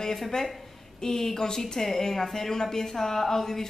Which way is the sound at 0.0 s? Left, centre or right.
Centre.